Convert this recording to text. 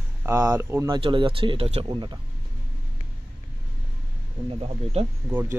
আর ওড়নায় চলে যাচ্ছে, এটা হচ্ছে ওড়নাটা, ওড়নাটা হবে এটা গর্জিয়াস।